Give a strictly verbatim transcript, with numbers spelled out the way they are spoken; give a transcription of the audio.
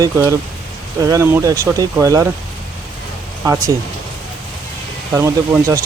Coil এখানে মোট একশোটি কয়লার আছে, তার মধ্যে পঞ্চাশটি।